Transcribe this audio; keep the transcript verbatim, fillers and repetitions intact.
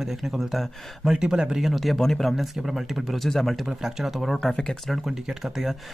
देखने को मिलता है। मल्टीपल एब्रेजन होती है बोनी प्रोमिनेंस के ऊपर, मल्टीपल ब्रूजेज है, मल्टीपल फ्रैक्चर है, तो road traffic accident को इंडिकेट करती है।